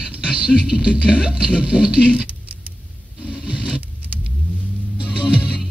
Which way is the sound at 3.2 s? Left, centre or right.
Right.